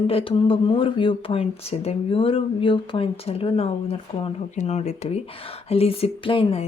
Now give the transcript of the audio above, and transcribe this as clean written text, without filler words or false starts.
ಅಂದರೆ ತುಂಬ ಮೂರು ವ್ಯೂ ಪಾಯಿಂಟ್ಸ್ ಇದೆ. ಮೂರು ವ್ಯೂ ಪಾಯಿಂಟ್ಸಲ್ಲೂ ನಾವು ನಡ್ಕೊಂಡು ಹೋಗಿ ನೋಡಿದ್ವಿ. ಅಲ್ಲಿ ಜಿಪ್ ಲೈನ್.